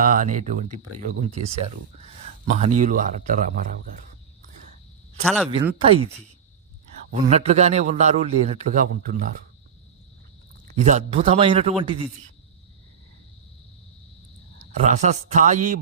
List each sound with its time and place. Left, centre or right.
0.0 s a man's voice: right
5.2 s speech: centre
5.5 s speech: centre
7.1 s a man's voice: centre
10.8 s speech: centre
14.8 s a man's voice: centre